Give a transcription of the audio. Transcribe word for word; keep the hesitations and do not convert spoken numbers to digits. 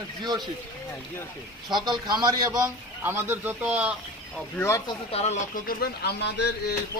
Jio sheet. হ্যাঁ, Jio sheet. সকল খামারি এবং আমাদের যত ভিউয়ার্স আছে তারা লক্ষ্য করবেন আমাদের এই।